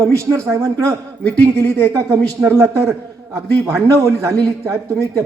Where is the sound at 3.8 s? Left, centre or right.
Right.